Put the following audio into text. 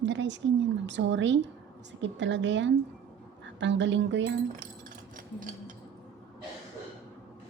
Dry skin yan, ma'am. Sorry. Sakit talaga yan. Tatanggalin ko yan.